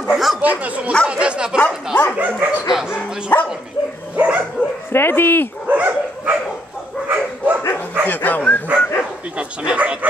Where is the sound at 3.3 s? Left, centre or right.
Left.